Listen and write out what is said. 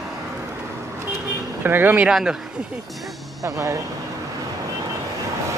Se me quedó mirando. La madre.